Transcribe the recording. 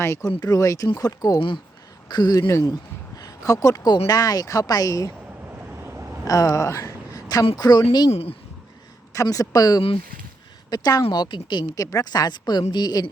คนรวยถึงคดโกงคือหนึ่ง เขาคดโกงได้เขาไป ทำโคลนนิ่ง ทำสเปิร์ม ไปจ้างหมอเก่งๆ เก็บรักษาสเปิร์ม DNA